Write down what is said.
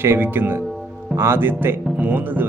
നിക്ഷേപിക്കുന്നത്. ആദ്യത്തെ 3 ദിവസം.